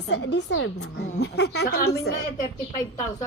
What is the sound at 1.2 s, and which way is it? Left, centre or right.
A woman's voice, left.